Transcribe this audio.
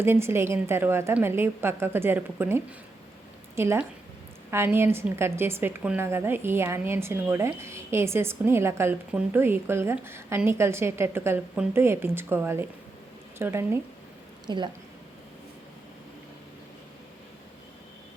దినుసులు వేగిన తర్వాత మళ్ళీ పక్కకు జరుపుకుని ఇలా ఆనియన్స్ని కట్ చేసి పెట్టుకున్నా కదా, ఈ ఆనియన్స్ని కూడా వేసేసుకుని ఇలా కలుపుకుంటూ ఈక్వల్గా అన్నీ కలిసేటట్టు కలుపుకుంటూ వేపించుకోవాలి. చూడండి ఇలా.